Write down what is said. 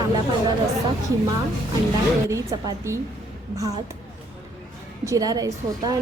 तांबडा पांढरा रस्सा, खिमा, अंडा करी, चपाती, भात, जिरा राईस होता.